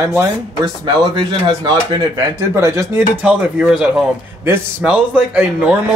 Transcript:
Timeline where Smellivision has not been invented, but I just need to tell the viewers at home, this smells like a normal